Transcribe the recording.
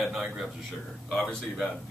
Had 9 grams of sugar. Obviously, you've had.